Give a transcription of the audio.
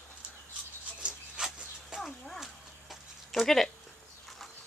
Oh, wow. Go get it.